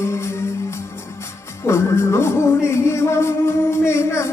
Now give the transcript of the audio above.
ಕೊಳ್ಳು ಹುಡುಗಿ ಒಮ್ಮೆ.